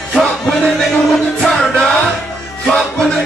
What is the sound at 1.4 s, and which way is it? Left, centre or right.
Music, centre.